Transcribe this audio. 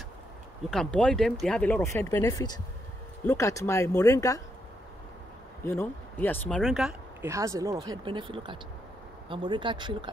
You can boil them. They have a lot of health benefits. Look at my moringa. You know, yes, moringa, it has a lot of health benefit. Look at my moringa tree. Look at.